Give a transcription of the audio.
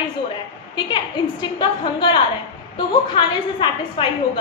हो रहा है, ठीक है, instinct of hunger आ रहा है, तो वो खाने से सेटिस्फाई होगा।